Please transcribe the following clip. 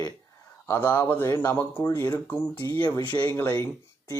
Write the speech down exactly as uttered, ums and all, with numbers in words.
அதாவது நமக்குள் இருக்கும் தீய விஷயங்களை.